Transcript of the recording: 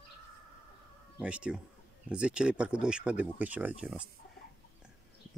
Mai știu. 10 lei, parcă 24 de bucăți, ceva de genul ăsta.